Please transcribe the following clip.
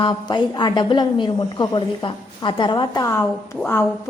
ఆ డబ్బులను మీరు ముట్టుకోకూడదు. ఇక ఆ తర్వాత ఆ ఉప్పు.